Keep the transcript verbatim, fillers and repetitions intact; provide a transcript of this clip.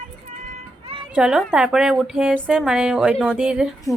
চলো তারপরে উঠে এসে মানে ওই নদীর।